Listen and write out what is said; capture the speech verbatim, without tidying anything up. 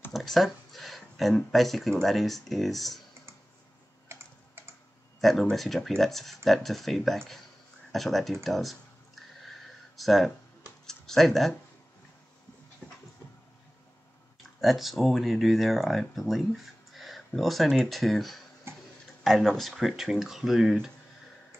Like so. And basically what that is, is that little message up here, that's, that's a feedback. That's what that div does. So save that. That's all we need to do there, I believe. We also need to add another script to include.